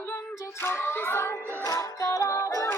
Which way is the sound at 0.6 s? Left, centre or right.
Left.